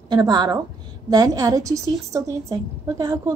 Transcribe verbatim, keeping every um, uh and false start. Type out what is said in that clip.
in a bottle, then added to see it's still dancing. Look at how cool.